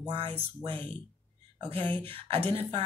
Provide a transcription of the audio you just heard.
Wise way. Okay? Identify.